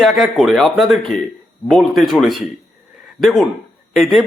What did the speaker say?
এক এক করে আপনাদেরকে বলতে চলেছি। দেখুন, এই দেব।